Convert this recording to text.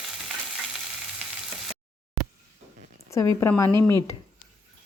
चवीप्रमाणे मीठ.